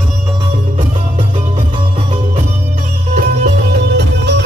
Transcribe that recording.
(no speech)